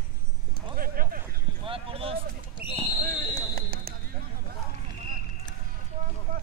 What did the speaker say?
Juega por dos.